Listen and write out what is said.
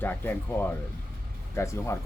จากแก้งคร้อก็สิฮอด